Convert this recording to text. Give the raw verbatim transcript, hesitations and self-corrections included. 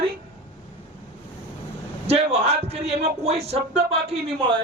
જે વાત કરી એમાં કોઈ શબ્દ બાકી નહીં મળે.